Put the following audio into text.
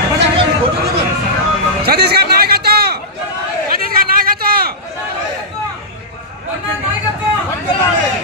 సతీష్ గారి నాయకత్వం, సతీష్ గారి నాయకత్వం.